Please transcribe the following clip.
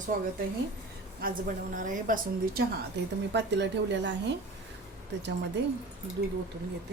स्वागत आहे. आज बनवणार आहे बासुंदी चहा. तर इथं मी पातेलं ठेवलेलं आहे, त्याच्यामध्ये दूध ओतून घेते.